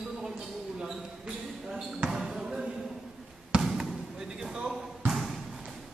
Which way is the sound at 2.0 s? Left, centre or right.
Centre.